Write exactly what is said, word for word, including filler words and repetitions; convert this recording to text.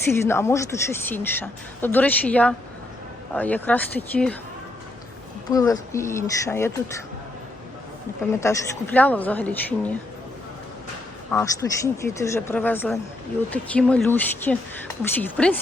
Різно, а може, тут щось інше. То, до речі, я а, якраз таки купила і інше. Я тут не пам'ятаю, щось купляла взагалі чи ні. А штучні квіти вже привезли. І отакі малюські. Усі, в принципі,